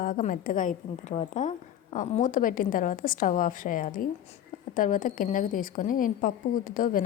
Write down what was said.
బాగా మెత్తగా అయిపోయిన తర్వాత మూత పెట్టిన తర్వాత స్టవ్ ఆఫ్ చేయాలి. తర్వాత కిందకు తీసుకొని నేను పప్పు గుత్తితో.